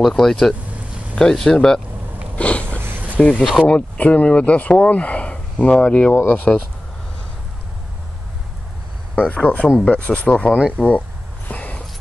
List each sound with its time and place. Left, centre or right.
0.1 s speech: centre
2.3 s sniff: left
3.2 s speech: left
9.1 s speech: left
11.4 s a sound: left